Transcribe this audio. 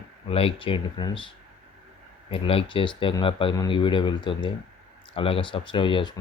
Like చేయండి friends. మీరు like చేస్తే ఇంకా 10 మందికి వీడియో వెళ్తుంది. అలాగే సబ్స్క్రైబ్ చేసుకుంటే.